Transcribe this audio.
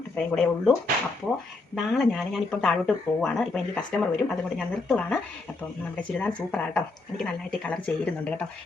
അത്രയും കൂടെ ഉള്ളൂ. അപ്പോൾ നാളെ ഞാനിപ്പം താഴോട്ട് പോവുകയാണ്. ഇപ്പോൾ എനിക്ക് കസ്റ്റമർ വരും, അതുകൊണ്ട് ഞാൻ നിർത്തുവാണ്. അപ്പം നമ്മുടെ ചുരിദാർ സൂപ്പറാട്ടോ, എനിക്ക് നല്ലതായിട്ട് കളർ ചേരുന്നുണ്ട് കേട്ടോ.